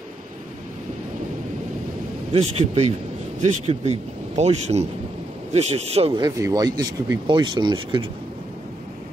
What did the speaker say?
This could be bison. This is so heavyweight, this could be bison, this could.